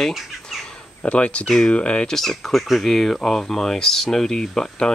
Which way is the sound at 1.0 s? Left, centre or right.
Left.